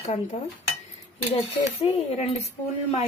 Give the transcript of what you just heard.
అంతా. ఇది వచ్చేసి 2 స్పూన్లు.